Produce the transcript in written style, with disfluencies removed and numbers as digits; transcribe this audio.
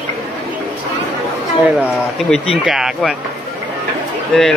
Đây là chuẩn bị chiên cà các bạn. Đây.